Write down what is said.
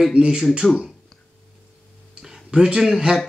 Nation too. Britain had